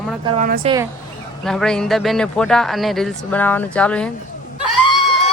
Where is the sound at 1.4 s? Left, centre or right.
Centre.